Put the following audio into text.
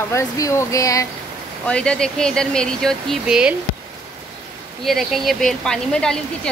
Flowers भी हो गए हैं। और इधर देखें, इधर मेरी जो थी बेल, ये देखें ये बेल पानी में डाली हुई थी।